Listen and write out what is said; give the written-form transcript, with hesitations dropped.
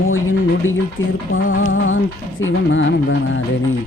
நோயின் நொடியில் தீர்ப்பான் சிவன் ஆனந்தநாதனே.